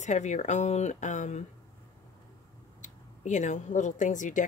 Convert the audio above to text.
Have your own, you know, little things you decorate.